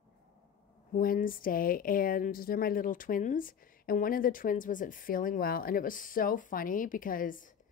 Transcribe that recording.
Wednesday, and they're my little twins. And one of the twins wasn't feeling well, and it was so funny because